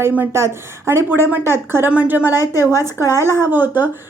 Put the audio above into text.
म्हणतात आणि पुढे म्हणतात, खरं म्हणजे मला हे तेव्हाच कळायला हवं होतं.